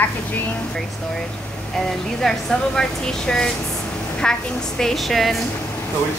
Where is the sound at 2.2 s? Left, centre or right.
Centre.